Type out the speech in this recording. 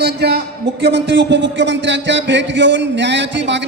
मुख्यमंत्री उपमुख्यमंत्र्यांच्या भेट घेऊन न्यायाची मागणी.